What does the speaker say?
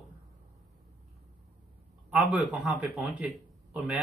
अब वहाँ पे पहुंचे और मैं।